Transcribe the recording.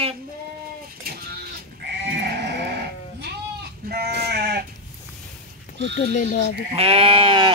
Photo ले लो अभी।